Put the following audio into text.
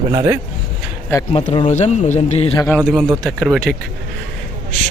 ব্যানারে একমাত্র নৌযানটি ঢাকা নদীবন্দর ত্যাগ করবে ঠিক।